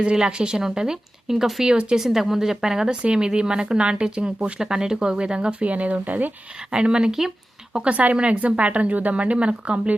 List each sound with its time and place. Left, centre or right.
0.0 s speech: centre
1.7 s speech: right
2.0 s speech: centre; by 6.3 s right
6.7 s speech: centre